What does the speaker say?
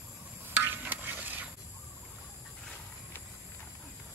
(no speech)